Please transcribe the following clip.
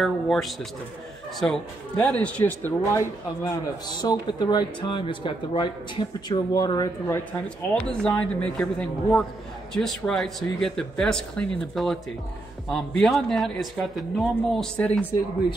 Wash system. So that is just the right amount of soap at the right time. It's got the right temperature of water at the right time. It's all designed to make everything work just right so you get the best cleaning ability. Beyond that, it's got the normal settings that we